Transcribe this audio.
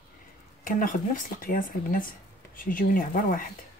كناخذ نفس القياس البنات باش يجيوني عبر واحد.